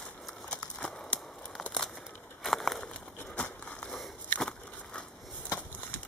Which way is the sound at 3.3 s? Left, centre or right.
Centre.